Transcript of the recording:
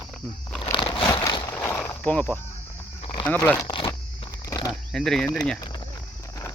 ம், போங்கப்பா தங்கப்பிள்ள. ஆ, எந்திரிங்க எந்திரிங்க.